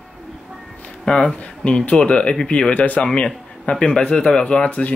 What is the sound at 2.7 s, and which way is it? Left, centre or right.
Speech, left.